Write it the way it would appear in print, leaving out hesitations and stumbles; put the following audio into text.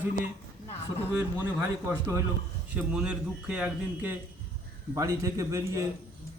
শুনে ছোট বউয়ের মনে ভারী কষ্ট হইল। সে মনের দুঃখে একদিনকে বাড়ি থেকে বেরিয়ে।